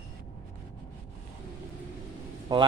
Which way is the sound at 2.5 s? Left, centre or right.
Centre.